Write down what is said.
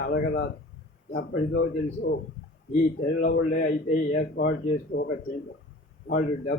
అడగరాదు. ఎప్పటిదో తెలుసో? ఈ తెల్లవాళ్ళే అయితే ఏర్పాటు చేసుకోక చింత. వాళ్ళు.